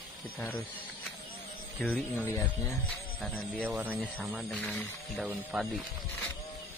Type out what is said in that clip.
Kita harus jeli ngelihatnya karena dia warnanya sama dengan daun padi.